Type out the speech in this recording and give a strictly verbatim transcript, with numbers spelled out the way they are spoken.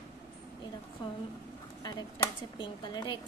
এরকম আরেকটা আছে পিঙ্ক কালারের।